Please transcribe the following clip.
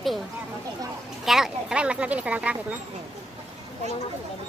Kaya sabay mas mabilis, walang traffic na.